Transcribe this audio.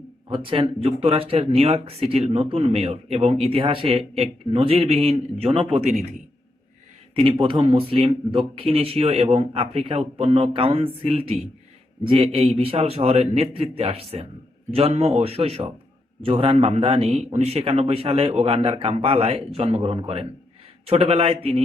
হচ্ছেন যুক্তরাষ্ট্রের new York সিটির নতুন মেয়র এবং ইতিহাসে এক নজিরবিহীন জনপ্রতিনিধি। তিনি প্রথম মুসলিম, দক্ষিণ এশীয় এবং আফ্রিকা উৎপন্ন কাউন্সিলটি যে এই বিশাল শহরের নেতৃত্বে আসছেন। জন্ম ও শৈশব। জোহরান মামদানি 1991 সালে উগান্ডার কাম্পালায় জন্মগ্রহণ করেন। ছোটবেলায় তিনি